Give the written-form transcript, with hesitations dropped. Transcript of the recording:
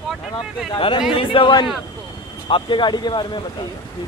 Madam, he is the one. आपके गाड़ी के बारे में बताइए।